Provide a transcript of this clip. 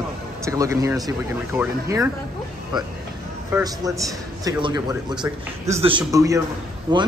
Take a look in here and see if we can record in here. But first, let's take a look at what it looks like. This is the Shibuya one.